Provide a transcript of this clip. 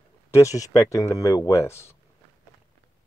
Disrespecting the Midwest.